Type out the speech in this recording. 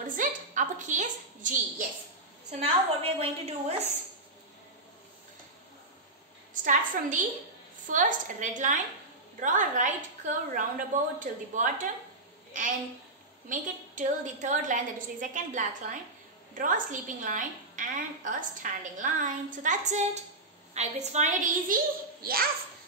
What is it? Uppercase G, yes. So now what we are going to do is start from the first red line, draw a right curve roundabout till the bottom and make it till the third line, that is the second black line. Draw a sleeping line and a standing line. So that's it. I hope you find it easy. Yes.